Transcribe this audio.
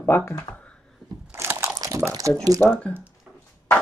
Baka. Baka Chewbacca.